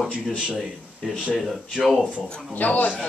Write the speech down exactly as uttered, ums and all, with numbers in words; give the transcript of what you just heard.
What you just said. It said a joyful noise. Joyful.